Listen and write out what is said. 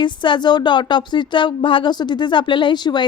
पीसचा जो टॉपसीचा भाग असतो तिथेच आपल्याला हे शिवायचं.